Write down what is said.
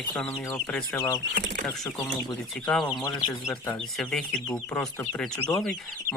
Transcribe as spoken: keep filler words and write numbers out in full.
Хто нам його присилав. Так що, кому буде цікаво, можете звертатися. Вихід був просто причудовий.